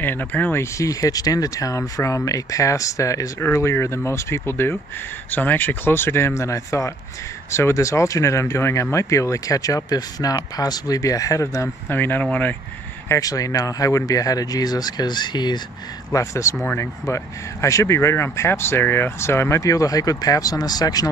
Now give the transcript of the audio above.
And apparently he hitched into town from a pass that is earlier than most people do. So I'm actually closer to him than I thought. So with this alternate I'm doing, I might be able to catch up, if not possibly be ahead of them. I mean, I don't want to... Actually, no, I wouldn't be ahead of Jesus because he's left this morning. But I should be right around Pap's area, so I might be able to hike with Paps on this section.